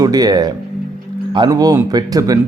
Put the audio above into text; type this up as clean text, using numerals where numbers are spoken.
அனுபவம் பெற்ற பின்பு.